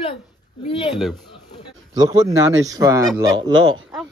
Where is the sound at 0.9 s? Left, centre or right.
Centre.